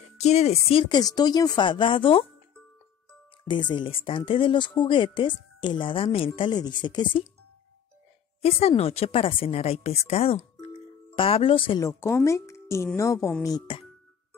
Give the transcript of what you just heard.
¿Quiere decir que estoy enfadado? Desde el estante de los juguetes, el hada Menta le dice que sí. Esa noche para cenar hay pescado. Pablo se lo come y no vomita.